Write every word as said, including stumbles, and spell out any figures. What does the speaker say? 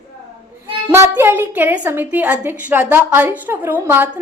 ಮತ್ತಿಹಳ್ಳಿ ಕೆರೆ ಸಮಿತಿ ಅಧ್ಯಕ್ಷರಾದ ಹರೀಶ್ ರವರು ಮಾತನಾಡಿದರು.